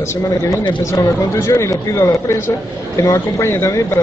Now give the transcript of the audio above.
La semana que viene empezamos la construcción y le pido a la prensa que nos acompañe también para